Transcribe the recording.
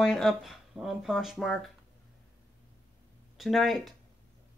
Going up on Poshmark tonight.